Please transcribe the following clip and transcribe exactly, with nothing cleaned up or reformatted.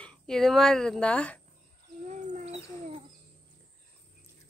இது மாதிரி இருந்தா.